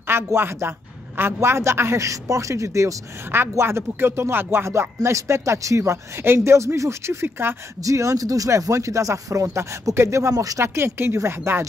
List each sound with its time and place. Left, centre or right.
0.1 s a woman's voice: right
7.8 s speech: right
10.3 s speech: right
10.6 s a woman's voice: right